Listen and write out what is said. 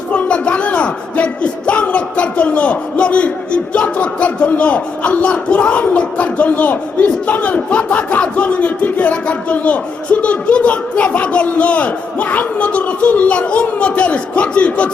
দুশ্মনরা জানে না যে ইসলাম রক্ষার জন্য, নবীর ইজ্জত রক্ষার জন্য, আল্লাহর কোরআন রক্ষার জন্য, ইসলামের পতাকা জমিনে টিকিয়ে রাখার জন্য শুধু যুবকরা পাগল নয়, মুহাম্মদুর রাসূলুল্লাহর উম্মতের কচি কচি।